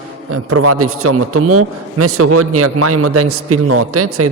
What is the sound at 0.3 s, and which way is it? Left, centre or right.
A man's voice, right.